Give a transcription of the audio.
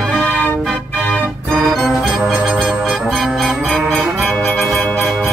(no speech)